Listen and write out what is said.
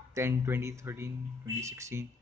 10, 2013, 2016.